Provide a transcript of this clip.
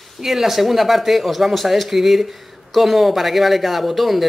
Y en la segunda parte os vamos a describir para qué vale cada botón.